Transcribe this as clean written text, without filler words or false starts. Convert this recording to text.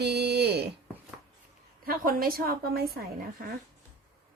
ถ้าคนไม่ชอบก็ไม่ใส่นะคะ